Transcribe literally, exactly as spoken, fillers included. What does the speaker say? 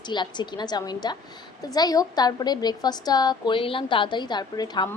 লাগছে কিনা চাউমিনটা। তো যাই হোক, তারপরে ব্রেকফাস্টটা করে নিলাম তাড়াতাড়ি। তারপরে ঠাম্মা।